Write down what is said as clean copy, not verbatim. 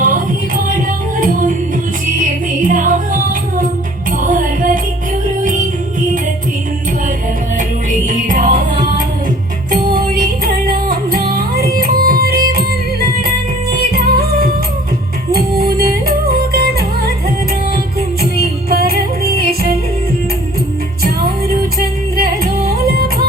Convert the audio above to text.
പാടാനൊന്നു ചേർന്നിടാം. പാർവതിക്കൊരു ഇംഗിതത്തിൻ ഫലമരുളിടാം. തോഴികളാം നാരിമാരെ വന്നണഞ്ഞിടാം. മൂന്ന് ലോകനാഥനാകും ശ്രീ പരമേശൻ. ചാരുചന്ദ്രലോല.